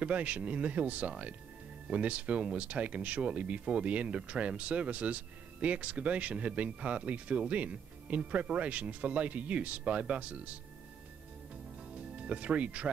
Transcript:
Excavation in the hillside. When this film was taken shortly before the end of tram services, the excavation had been partly filled in, in preparation for later use by buses. The three